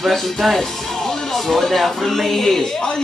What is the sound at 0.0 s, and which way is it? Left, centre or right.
Speech, centre.